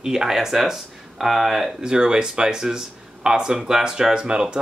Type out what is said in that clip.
Eiss, zero waste spices, awesome glass jars, metal